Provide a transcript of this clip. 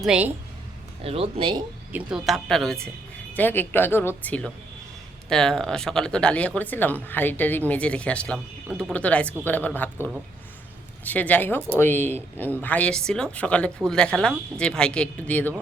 নেই, রোদ নেই, কিন্তু তাপটা রয়েছে। যাই হোক, একটু আগেও রোদ ছিল। তা সকালে তো ডালিয়া করেছিলাম, হাঁড়ি টাড়ি মেজে রেখে আসলাম। দুপুরে তো রাইস কুকারে আবার ভাত করব। সে যাই হোক, ওই ভাই এসেছিলো সকালে, ফুল দেখালাম যে ভাইকে একটু দিয়ে দেবো।